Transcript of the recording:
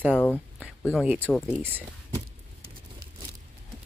So we're going to get two of these.